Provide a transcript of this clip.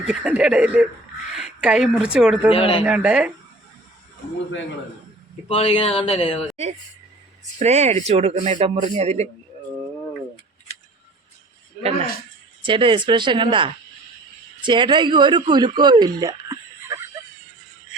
അതിന്റെ ഇടയിൽ കൈ മുറിച്ച് കൊടുത്തു പറഞ്ഞോണ്ടേ. ഇപ്പോൾ ഇങ്ങനെ കണ്ടല്ലേ? സ്പ്രേ അടിച്ചു കൊടുക്കുന്ന കേട്ടോ മുറിഞ്ഞതിൽ. കണ്ട ചേട്ടാ എക്സ്പ്രഷൻ കണ്ടാ? ചേട്ടായിക്ക് ഒരു കുലുക്കവും ഇല്ല.